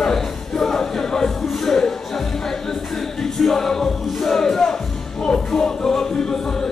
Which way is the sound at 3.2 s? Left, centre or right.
Centre.